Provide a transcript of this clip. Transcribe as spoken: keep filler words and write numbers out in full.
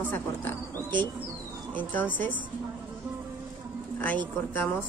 A cortar, ¿ok? Entonces, ahí cortamos.